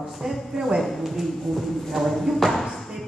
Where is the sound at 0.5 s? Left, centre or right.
Centre.